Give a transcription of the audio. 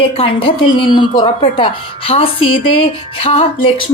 കണ്ഠത്തിൽ നിന്നും പുറപ്പെട്ട ഹാ സീതേ ഹാ ലക്ഷ്മണ.